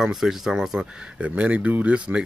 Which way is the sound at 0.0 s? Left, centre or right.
Centre.